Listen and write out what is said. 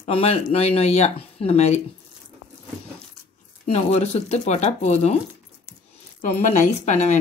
ரொம்ப நொய் நொய்யாக இந்த மாதிரி இன்னும் ஒரு சுற்று போட்டால் போதும். ரொம்ப நைஸ் பண்ண வேண்டாம்.